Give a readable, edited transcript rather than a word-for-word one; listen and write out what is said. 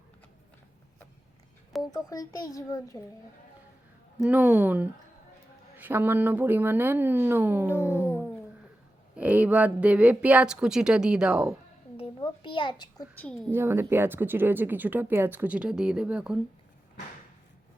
কৌটো খুলতেই জীবন চলে যায়। নুন, সামান্য পরিমাণে নুন। এইবার দেবে পেঁয়াজ কুচিটা দিয়ে দাও। দেবো পেঁয়াজ কুচি। যে আমাদের পেঁয়াজ কুচি রয়েছে কিছুটা, পেঁয়াজ কুচিটা দিয়ে দেবে এখন।